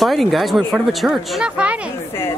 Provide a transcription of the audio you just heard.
Fighting, guys. We're in front of a church. We're not fighting.